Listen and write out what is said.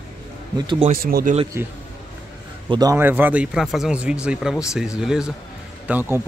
Muito bom esse modelo aqui. Vou dar uma levada aí pra fazer uns vídeos aí pra vocês, beleza? Então acompanha.